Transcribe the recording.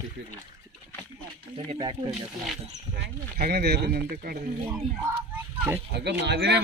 Pack कर. ठाकणे द्यायचं नंतर काढ. अगं माझे.